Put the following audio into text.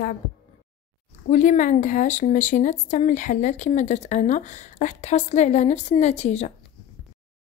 واللي ما عندهاش الماشينه تستعمل الحلال كما درت أنا، راح تحصلي على نفس النتيجة.